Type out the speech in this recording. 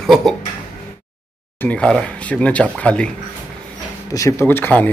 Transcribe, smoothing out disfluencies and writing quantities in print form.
नहीं खा रहा, शिव ने चाप खा ली, तो शिव तो कुछ खा नहीं।